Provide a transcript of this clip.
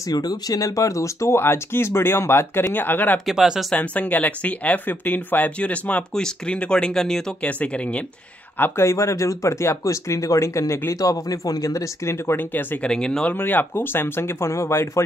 YouTube channel पर। दोस्तों आज की इस वीडियो में हम बात करेंगे, अगर आपके पास है सैमसंग गैलेक्सी F15 5G और इसमें आपको स्क्रीन रिकॉर्डिंग करनी है तो कैसे करेंगे। आप कई बार जरूरत पड़ती है आपको स्क्रीन रिकॉर्डिंग करने के लिए, तो आप अपने फ़ोन के अंदर स्क्रीन रिकॉर्डिंग कैसे करेंगे। नॉर्मली आपको सैमसंग के फ़ोन में बाय डिफॉल्ट।